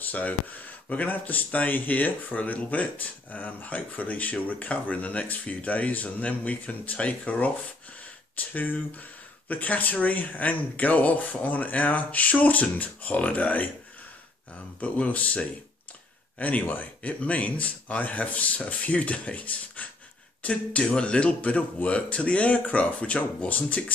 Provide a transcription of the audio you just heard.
So we're going to have to stay here for a little bit. Hopefully she'll recover in the next few days, and then we can take her off to the cattery and go off on our shortened holiday. But we'll see. Anyway, it means I have a few days to do a little bit of work to the aircraft, which I wasn't